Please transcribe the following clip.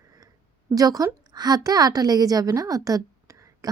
যখন হাতে আটা লেগে যাবে না, অর্থাৎ।